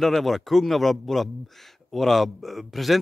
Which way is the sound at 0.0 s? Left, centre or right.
Centre.